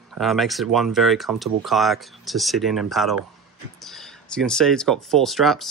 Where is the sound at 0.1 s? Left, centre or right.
Centre.